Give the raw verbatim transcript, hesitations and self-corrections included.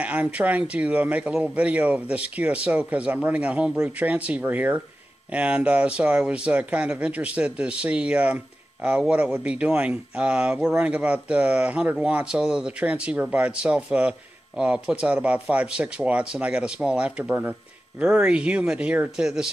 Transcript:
I'm trying to uh, make a little video of this Q S O because I'm running a homebrew transceiver here, and uh, so I was uh, kind of interested to see um, uh, what it would be doing. Uh, we're running about uh, a hundred watts, although the transceiver by itself uh, uh, puts out about five, six watts, and I got a small afterburner. Very humid here to this.